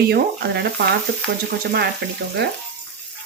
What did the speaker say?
அதனால் பார்த்து கொஞ்சம் கொஞ்சமாக ஆட் பண்ணிக்கோங்க.